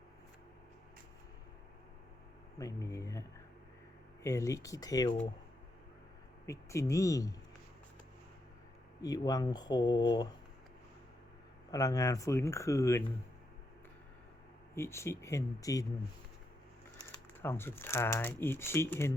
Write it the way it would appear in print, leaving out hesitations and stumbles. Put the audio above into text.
ไม่มีฮะ เฮลิคิเทล วิกทินี่ อิวังโค พลังงานฟื้นคืน อิชิเฮนจิน ซองสุดท้าย อิชิเฮน